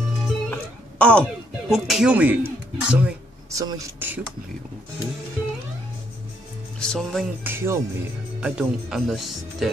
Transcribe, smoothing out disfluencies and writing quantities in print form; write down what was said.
Oh, who killed me? Something killed me. Okay. Something killed me. I don't understand.